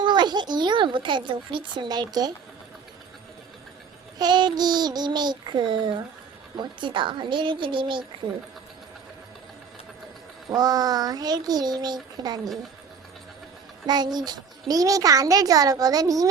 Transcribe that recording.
이름을 못하겠어. 부리치는 날개. 헬기 리메이크. 멋지다. 헬기 리메이크. 와, 헬기 리메이크라니. 난 이 리메이크 안 될 줄 알았거든.